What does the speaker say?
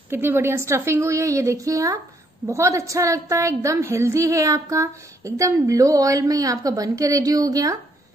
कितनी बढ़िया स्टफिंग हुई है, ये देखिए आप, बहुत अच्छा लगता है, एकदम हेल्दी है आपका, एकदम लो ऑयल में ही आपका बन के रेडी हो गया।